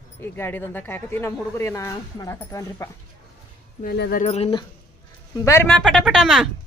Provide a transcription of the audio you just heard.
ಈ ಗಾಡಿದೊಂದ ಕಾಯಕತ್ತೀವಿ. ನಮ್ಮ ಹುಡುಗರು ಏನ ಮಾಡಾಕತ್ತವನ್ರಿಪ್ಪ ಮೇಲೆ ಅದಾರಿ ಅವ್ರು ಇನ್ನು. ಬರ್ರಿ ಮಾ, ಪಟ ಪಟಮ್ಮ.